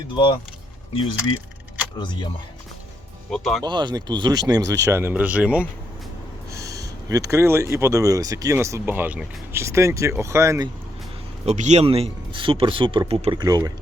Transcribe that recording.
І два USB роз'єма. Отак. Багажник тут з ручним звичайним режимом. Відкрили і подивились, який у нас тут багажник. Чистенький, охайний, об'ємний, супер-супер-пупер кльовий.